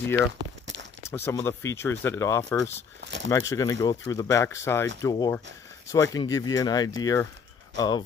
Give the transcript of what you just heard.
Idea of some of the features that it offers. I'm actually going to go through the back side door so I can give you an idea of